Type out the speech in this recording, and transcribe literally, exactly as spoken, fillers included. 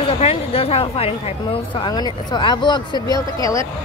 Apparently it does have a fighting type move, so I'm gonna so Avalugg should be able to kill it.